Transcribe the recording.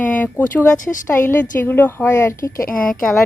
কচু গাছের স্টাইলের যেগুলো হয় আর কি, ক্যালাডিয়াম।